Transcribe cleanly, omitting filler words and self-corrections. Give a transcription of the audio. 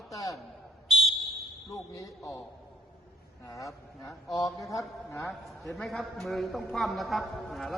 แต้ม ลูกนี้ออก นะครับนะออกนะครับนะเห็นไหมครับมือต้องคว่ำนะครับนะ